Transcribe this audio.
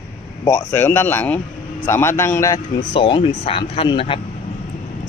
เบาะเสริมด้านหลังสามารถนั่งได้ถึง2ถึง3ท่านนะครับ